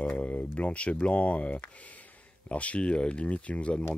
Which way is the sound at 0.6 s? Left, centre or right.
Left.